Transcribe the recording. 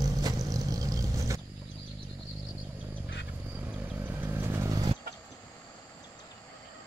(no speech)